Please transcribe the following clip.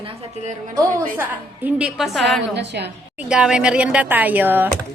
Nasa Tilerman. Oo, hindi pa sa ano. Na siya. Piga, may merienda tayo.